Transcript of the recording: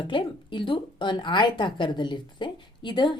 ಮಕ್ಕಳೇ, ಇದು ಆಯತಾಕಾರದಲ್ಲಿರ್ತದೆ. ಇದು.